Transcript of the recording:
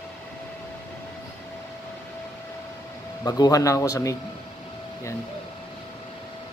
Baguhan lang ako sa MIG. Yan.